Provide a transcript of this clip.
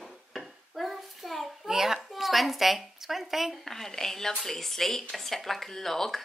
Wednesday. Yeah, it's Wednesday. It's Wednesday. I had a lovely sleep. I slept like a log.